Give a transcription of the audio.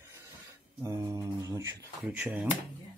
Значит, включаем.